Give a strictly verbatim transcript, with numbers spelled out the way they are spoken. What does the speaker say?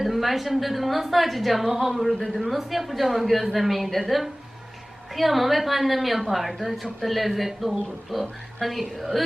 Ben şimdi dedim nasıl açacağım o hamuru dedim. Nasıl yapacağım o gözlemeyi dedim. Kıyamam, hep annem yapardı. Çok da lezzetli olurdu. Hani.